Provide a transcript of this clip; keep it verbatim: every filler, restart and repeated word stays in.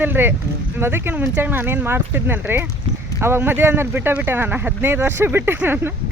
ಇಲ್ರಿ, ಮದುಕಿನ ಮುಂಚೆಗೆ ನಾನೇನು ಮಾಡ್ತಿದ್ನಲ್ರಿ, ಅವಾಗ ಮದುವೆ ಆದ್ಮೇಲೆ ಬಿಟ್ಟ ಬಿಟ್ಟೆ ನಾನು. ಹದಿನೈದು ವರ್ಷ ಬಿಟ್ಟೆ ನಾನು.